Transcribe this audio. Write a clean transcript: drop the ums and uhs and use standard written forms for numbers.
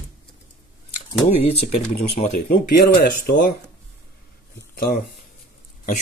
Ну и теперь будем смотреть. Ну, первое, что это.